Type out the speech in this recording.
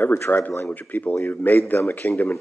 Every tribe and language of people. You've made them a kingdom and